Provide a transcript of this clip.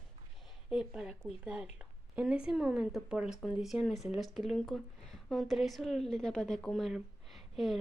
Para cuidarlo. En ese momento, por las condiciones en las que lo encontré, solo le daba de comer.